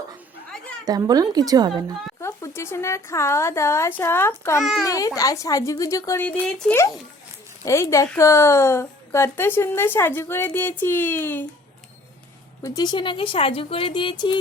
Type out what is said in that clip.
তা আমি বললাম কিছু হবে না। পুচি সোনার খাওয়া দাওয়া সব কমপ্লিট, আর সাজুগুজু করে দিয়েছি। এই দেখো কত সুন্দর সাজু করে দিয়েছি, পুচি সোনাকে সাজু করে দিয়েছি।